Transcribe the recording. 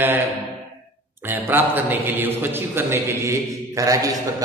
प्राप्त करने के लिए, उसको अचीव करने के लिए कह रहा है कि इस प्रकार।